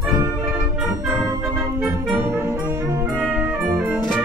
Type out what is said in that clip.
(no speech)